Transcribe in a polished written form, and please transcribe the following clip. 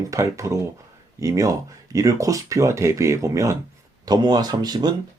08%이며 이를 코스피와 대비해보면 더모아 30은